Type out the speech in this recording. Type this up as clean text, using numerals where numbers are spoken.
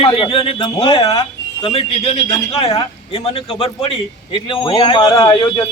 ટીડીઓને ધમકાયા, તમે ટીડીઓને ધમકાયા એ મને ખબર પડી એટલે હું અહીંયા આવ્યો છું. મારા આયોજન.